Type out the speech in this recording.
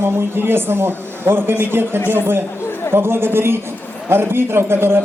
Самому интересному оргкомитет хотел бы поблагодарить арбитров, которые